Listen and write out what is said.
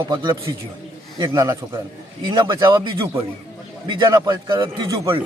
પગ લપસી ગયો એક નાના છોકરાને, એને બચાવવા બીજું પડ્યું, બીજાના પગ ત્રીજું પડ્યું.